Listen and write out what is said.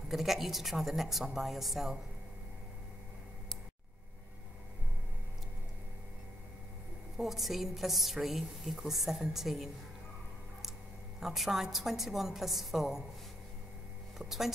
I'm going to get you to try the next one by yourself. 14 plus 3 equals 17. Now try 21 plus 4. Put